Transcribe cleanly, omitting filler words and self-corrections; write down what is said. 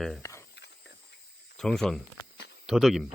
정선 더덕입니다.